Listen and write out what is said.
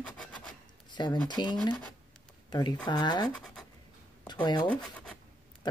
17, 35, 12,